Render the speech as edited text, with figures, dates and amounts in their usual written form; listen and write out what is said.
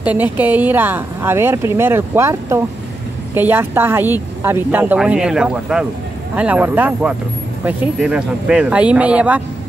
Tenés que ir a ver primero el cuarto, que ya estás ahí habitando vos en el cuarto. Guardado. Ah, en la Guardado. Ruta 4. Pues sí. De la San Pedro. Ahí me llevas.